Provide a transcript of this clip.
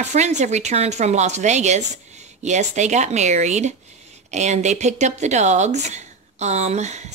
My friends have returned from Las Vegas. Yes, they got married, and they picked up the dogs.